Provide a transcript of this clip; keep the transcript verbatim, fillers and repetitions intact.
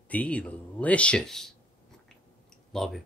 Delicious. Love you.